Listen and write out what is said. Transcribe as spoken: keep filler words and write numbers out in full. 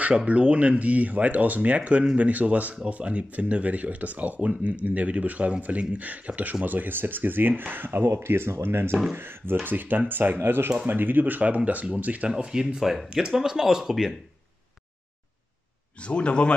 Schablonen, die weitaus mehr können. Wenn ich sowas auf Anhieb finde, werde ich euch das auch unten in der Videobeschreibung verlinken. Ich habe da schon mal solche Sets gesehen, aber ob die jetzt noch online sind, wird sich dann zeigen. Also schaut mal in die Videobeschreibung, das lohnt sich dann auf jeden Fall. Jetzt wollen wir es mal ausprobieren. So, und dann wollen wir